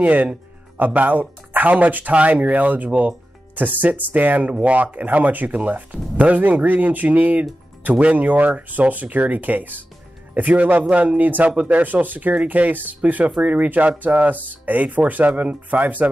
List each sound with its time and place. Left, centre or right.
0.0 s speech: right